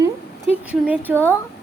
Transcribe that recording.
ঠিক শুনেছ।